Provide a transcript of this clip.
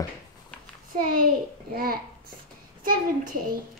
So that's 70.